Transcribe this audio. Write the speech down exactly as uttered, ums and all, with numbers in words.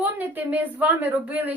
Помните, ми з вами робили.